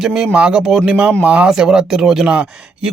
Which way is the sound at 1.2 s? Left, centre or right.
Right.